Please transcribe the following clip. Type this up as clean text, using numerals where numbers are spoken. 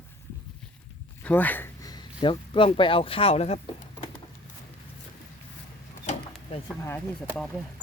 โอ้ย เดี๋ยวต้องไปเอาข้าวแล้วครับ แต่ชิบหายที่สต็อปเลย